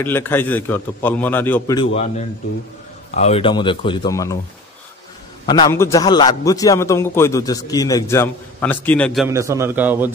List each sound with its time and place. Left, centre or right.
0.0 s a man's voice: centre
3.2 s speech: left
5.5 s a man's voice: centre
9.3 s a man's voice: centre